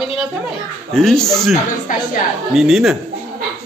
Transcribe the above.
Menina também. Ixi! Cabelo cacheado. Menina?